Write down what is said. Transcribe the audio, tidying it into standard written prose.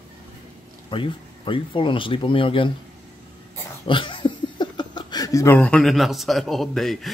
Are you falling asleep on me again? He's been running outside all day.